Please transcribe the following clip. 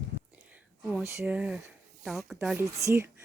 Ось так, далі ці.